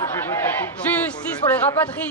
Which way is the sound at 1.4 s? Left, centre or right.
Centre.